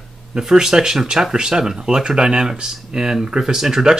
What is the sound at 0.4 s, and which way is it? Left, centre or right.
Speech, centre.